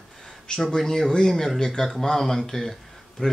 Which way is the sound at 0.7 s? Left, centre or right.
Centre.